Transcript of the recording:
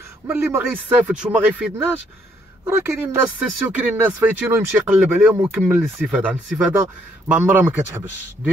ما اللي ما غيستافدش وما غيفيدناش، راه كاينين الناس c'est sûr، كاينين الناس فايتين ويمشي يقلب عليهم ويكمل الاستفادة. الاستفادة ما عمرها ما كتحبس.